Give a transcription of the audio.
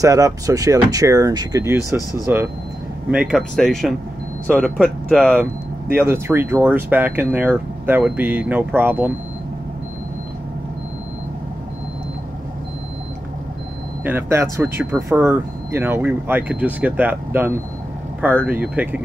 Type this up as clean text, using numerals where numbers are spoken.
Set up so she had a chair and she could use this as a makeup station. So to put the other three drawers back in there, that would be no problem. And if that's what you prefer, you know, I could just get that done prior to you picking.